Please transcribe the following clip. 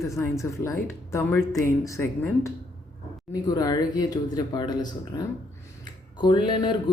The Science of Light Tamil Then segment. இன்றைக்கி ஒரு அழகிய ஜோதிட பாடலை சொல்கிறேன். கொல்லனர்.